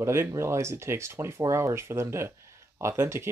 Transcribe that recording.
But I didn't realize it takes 24 hours for them to authenticate.